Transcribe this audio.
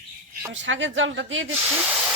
আমি শাকের জলটা দিয়ে দিচ্ছি।